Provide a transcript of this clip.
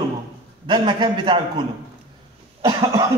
ده المكان بتاع ال colon.